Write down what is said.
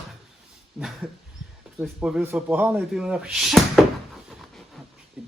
Хтось повів себе погано, і ти мене. І